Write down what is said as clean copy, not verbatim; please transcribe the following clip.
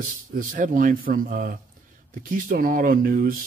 This headline from the Keystone Auto News.